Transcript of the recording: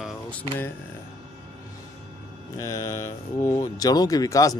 उसमें वो जड़ों के विकास।